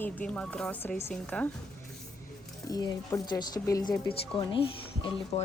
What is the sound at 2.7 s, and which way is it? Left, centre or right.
A woman's voice, centre.